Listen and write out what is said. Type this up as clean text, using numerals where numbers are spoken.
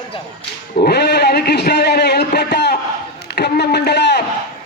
హరికృష్ణ గారు ఎల్కోట, ఖమ్మం మండలం.